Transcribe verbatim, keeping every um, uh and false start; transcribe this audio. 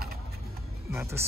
Nah, terus.